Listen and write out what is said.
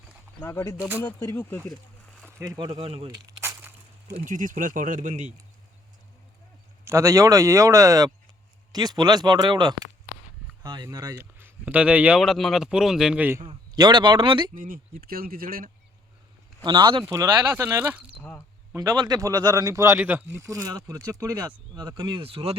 नागाडीत दबून जात तरी बी उगतं तिला. हे पावडर काढणं पडेल. 25-30 फुलाच पावडर आहेत बंदी. तर आता एवढं एवढं 30 फुलाच पावडर एवढं. हा, हे राजा. आता ते एवढ्यात मग आता पुरवून जाईन काही. हा. एवढ्या पावडरमध्ये? नाही नाही, इतके अजून तिच्याकडे आहे ना. आणि अजून फुलं राहिला असं नाही ना? हा. मग डबल ते फुलं जरा निपूर आली तर. निपूर्ण आता फुलं चेक तोडली आज, आता कमी सुरुवात.